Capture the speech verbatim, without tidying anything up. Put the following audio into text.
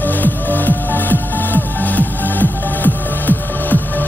(no speech)